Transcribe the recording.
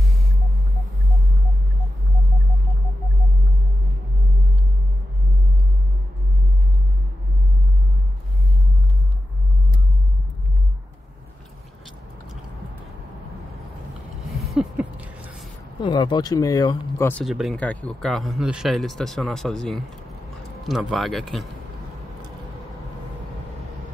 Vamos lá, volta e meia eu gosto de brincar aqui com o carro, deixar ele estacionar sozinho na vaga aqui.